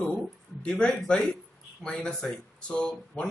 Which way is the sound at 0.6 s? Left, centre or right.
Centre.